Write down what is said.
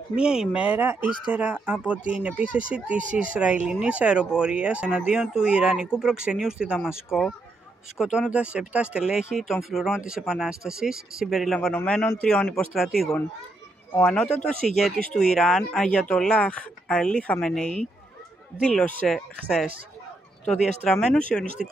Μία ημέρα ύστερα από την επίθεση της ισραηλινής αεροπορίας εναντίον του ιρανικού προξενείου στη Δαμασκό, σκοτώνοντας 7 στελέχη των φρουρών της Επανάστασης, συμπεριλαμβανομένων τριών υποστρατήγων. Ο ανώτατος ηγέτης του Ιράν, Αγιατολάχ Αλί Χαμενεΐ, δήλωσε χθες: «Το διαστραμμένο σιωνιστικό